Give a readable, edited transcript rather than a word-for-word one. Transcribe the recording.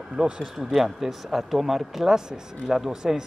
Los estudiantes a tomar clases y la docencia.